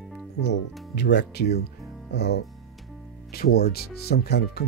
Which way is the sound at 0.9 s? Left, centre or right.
Left.